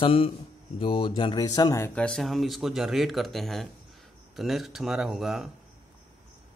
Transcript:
जो जनरेशन है, कैसे हम इसको जनरेट करते हैं। तो नेक्स्ट हमारा होगा।